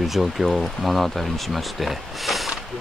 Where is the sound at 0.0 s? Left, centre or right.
Centre.